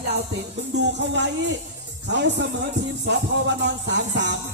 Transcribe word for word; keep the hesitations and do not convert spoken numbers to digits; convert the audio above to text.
ยาวเตะมึงดูเขาไว้ เขาเสมอทีมสพวานอนสามสาม.